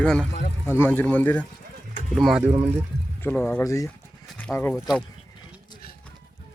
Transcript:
ને હનુમાનજીનું મંદિર, પેલું મહાદેવનું મંદિર. ચલો આગળ જઈએ, આગળ બતાવું.